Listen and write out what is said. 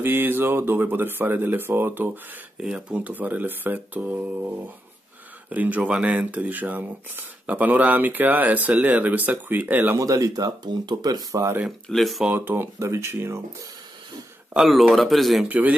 Viso, dove poter fare delle foto e appunto fare l'effetto ringiovanente, diciamo. La panoramica SLR, questa qui è la modalità appunto per fare le foto da vicino. Allora, per esempio, vediamo.